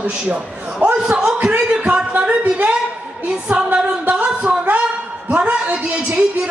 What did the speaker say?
Çalışıyor. Oysa o kredi kartları bile insanların daha sonra para ödeyeceği bir